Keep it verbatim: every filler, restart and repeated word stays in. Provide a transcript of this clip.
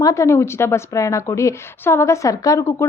ಮಾತ್ರನೇ ಉಚಿತ ಬಸ್ ಪ್ರಯಾಣ ಕೊಡಿ. ಸೊ ಆವಾಗ ಸರ್ಕಾರಕ್ಕೂ ಕೂಡ.